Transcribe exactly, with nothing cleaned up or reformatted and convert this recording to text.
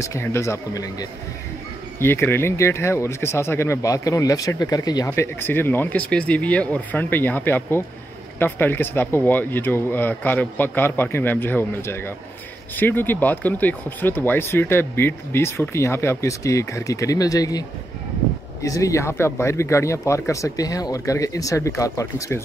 इसके हैंडल्स आपको मिलेंगे। ये एक रेलिंग गेट है और इसके साथ साथ अगर मैं बात करूँ लेफ्ट साइड पे करके यहाँ पे एक्सटीरियर लॉन की स्पेस दी हुई है और फ्रंट पे यहाँ पे आपको टफ टाइल के साथ आपको ये जो car car parking ramp जो है वो मिल जाएगा। स्ट्रीट व्यू की बात करूँ तो एक खूबसूरत वाइट स्ट्रीट है, बीट बीस फुट की यहाँ पे आपको इसकी घर की गली मिल जाएगी। इजीली यहाँ पे आप बाहर भी गाड़ियाँ पार्क कर सकते हैं और घर के इन साइड भी car parking space.